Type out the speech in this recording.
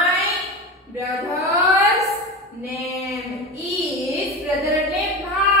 Brother's name is, brother એટલે ભાઈ.